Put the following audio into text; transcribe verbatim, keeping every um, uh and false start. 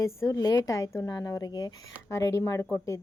Late ಆಯಿತು ನಾನು ಅವರಿಗೆ ರೆಡಿ ಮಾಡಿಕೊಟ್ಟಿದ್ದು.